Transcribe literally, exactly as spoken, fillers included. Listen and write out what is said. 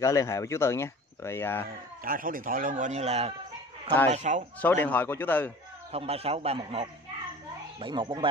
Có liên hệ với chú Tư nha. Rồi à, cả số điện thoại luôn, coi như là không ba sáu, số điện thoại của chú Tư không ba sáu ba một một bảy một bốn ba.